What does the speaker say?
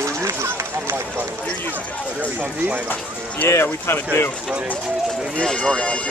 Yeah, we kind of do. They need it, all right.